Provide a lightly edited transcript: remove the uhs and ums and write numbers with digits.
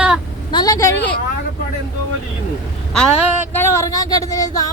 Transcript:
നല്ല കഴുകി. ആകപ്പാടെ എന്തോ പോലെ ഇരിക്കുന്നു. ഇന്നലെ ഉറങ്ങാൻ കിടന്നത്.